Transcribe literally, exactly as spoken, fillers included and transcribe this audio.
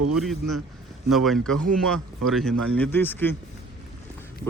Полурідне, новенька гума, оригінальні диски.